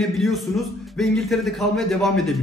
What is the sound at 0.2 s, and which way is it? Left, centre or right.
A man's voice, centre.